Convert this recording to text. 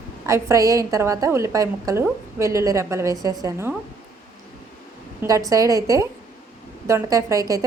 అవి ఫ్రై అయిన తర్వాత ఉల్లిపాయ ముక్కలు, వెల్లుల్లి రెబ్బలు వేసేసాను. ఇంకా అటు సైడ్ అయితే దొండకాయ ఫ్రైకి అయితే.